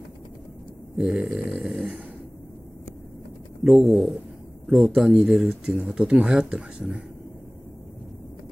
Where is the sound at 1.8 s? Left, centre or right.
Centre.